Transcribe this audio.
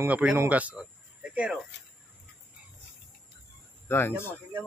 Anggapoy nunggas. Signs.